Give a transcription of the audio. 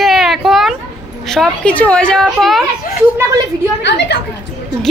এখন সব কিছু হয়ে যাওয়ার পর চুপ না করলে ভিডিও আমি।